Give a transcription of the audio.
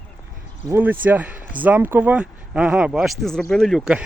Вулиця Замкова. Ага, бачите, зробили люка.